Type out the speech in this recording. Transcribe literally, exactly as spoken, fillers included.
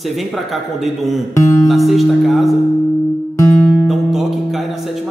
Você vem pra cá com o dedo um na sexta casa, dá um toque e cai na sétima.